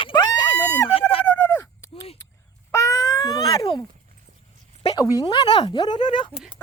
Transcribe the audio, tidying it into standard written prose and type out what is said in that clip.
ป้า มื้อนี้หมาน ป้าด ไปเอาหวิงมาเด้อ เดี๋ยว เดี๋ยว เดี๋ยว เดี๋ยว